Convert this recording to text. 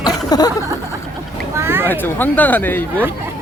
아, 좀 황당하네 이분.